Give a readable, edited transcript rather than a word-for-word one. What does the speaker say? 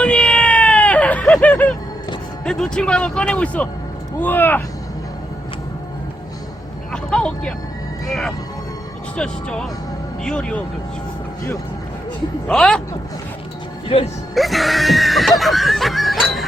내 놓친 거 한번 꺼내고 있어. 우와. 아, 어깨야. 진짜 진짜 real이요. Real. 어? 이런 씨.